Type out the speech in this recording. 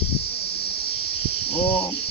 O.